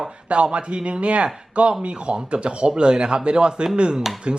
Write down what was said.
แต่ออกมาทีนึงเนี่ยก็มีของเกือบจะครบเลยนะครับเรียกได้ว่าซื้อ1ถึง